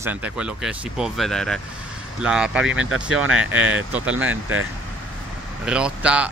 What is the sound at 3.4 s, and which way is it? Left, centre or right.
Speech, centre.